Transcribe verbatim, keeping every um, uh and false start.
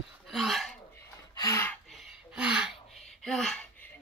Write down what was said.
Ah, ah, ah, ah.